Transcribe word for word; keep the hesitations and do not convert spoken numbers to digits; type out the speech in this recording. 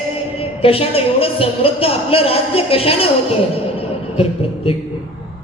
कशानं एवढं समृद्ध आपलं राज्य कशानं होतं? तर प्रत्येक.